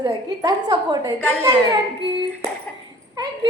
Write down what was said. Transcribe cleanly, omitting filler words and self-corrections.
తన సపోర్ట్ అయితే కళ్యాణ్కి. Thank you.